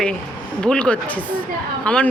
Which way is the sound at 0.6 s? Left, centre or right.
Centre.